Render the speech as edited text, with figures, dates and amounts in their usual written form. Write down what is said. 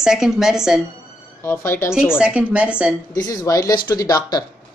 Second medicine. Or 5 times over. Take second medicine. This is wireless to the doctor.